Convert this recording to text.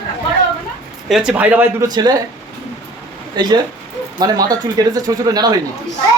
এই হচ্ছে ভাইরা ভাই দুটো ছেলে, এই যে মানে মাথার চুল কেটেছে, ছোট ছোট, নেড়া হয়নি।